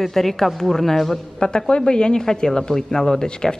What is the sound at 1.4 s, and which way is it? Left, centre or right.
Speech, left.